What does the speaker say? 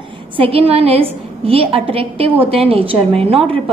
Second one is ये attractive होते हैं नेचर में, नॉट.